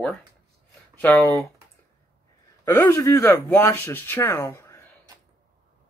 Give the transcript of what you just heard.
So, for those of you that watch this channel,